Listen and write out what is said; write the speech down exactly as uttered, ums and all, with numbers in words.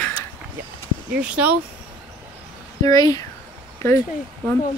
Yeah. Yourself. Three, two, Two, one. one.